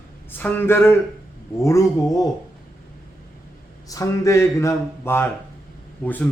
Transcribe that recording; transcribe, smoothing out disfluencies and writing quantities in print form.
상대를 모르고 상대의 그냥 말, 무슨.